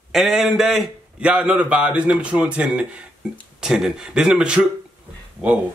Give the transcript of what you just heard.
And at the end of the day, y'all know the vibe. This number true and tendon. This number true. Whoa.